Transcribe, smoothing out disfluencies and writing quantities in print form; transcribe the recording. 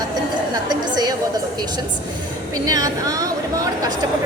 Nothing to say about the locations. പിന്നെ ആ ഒരുപാട് കഷ്ടപ്പെട്ടിട്ട്.